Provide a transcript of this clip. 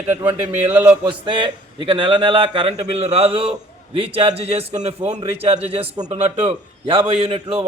మీ ఇళ్లలోకి వస్తే ఇక నెల నెల కరెంటు బిల్లు రాదు. రీఛార్జ్ చేసుకుని ఫోన్ రీఛార్జ్ చేసుకుంటున్నట్టు 50 యూనిట్లు.